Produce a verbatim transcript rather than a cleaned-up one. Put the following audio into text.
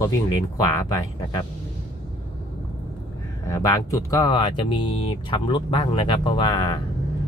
ก็วิ่งเลนขวาไปนะครับ บางจุดก็อาจจะมีชำรุดบ้างนะครับเพราะว่า